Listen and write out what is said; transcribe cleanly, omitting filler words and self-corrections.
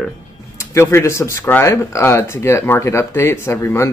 Feel free to subscribe to get market updates every Monday.